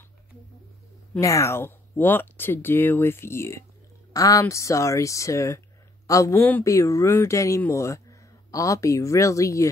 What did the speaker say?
Now, what to do with you? I'm sorry, sir. I won't be rude anymore. I'll be really